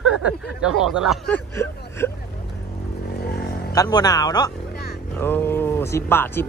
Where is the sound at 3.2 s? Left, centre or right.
Left.